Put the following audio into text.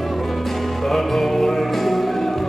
The boy.